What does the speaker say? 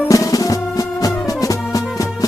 (no speech)